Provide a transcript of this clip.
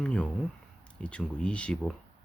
16, 이 친구 25.